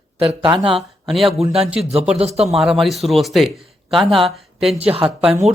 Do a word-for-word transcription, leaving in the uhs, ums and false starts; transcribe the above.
तर कान्हा आणि या गुंडांची जबरदस्त मारामारी सुरू असते. कान्हा त्यांचे हातपाय मोड.